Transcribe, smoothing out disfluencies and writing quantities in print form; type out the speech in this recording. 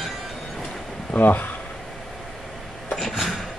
Ugh.